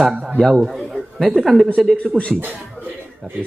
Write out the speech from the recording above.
Jauh. Nah itu kan bisa dieksekusi. Tapi